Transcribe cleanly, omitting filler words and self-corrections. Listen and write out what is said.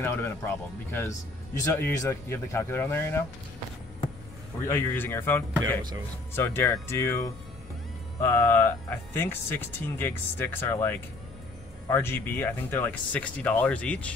That would have been a problem because you have the calculator on there right now? Oh, you're using your phone? Yeah, okay. I was. So Derek, I think 16 gig sticks are like RGB. I think they're like $60 each.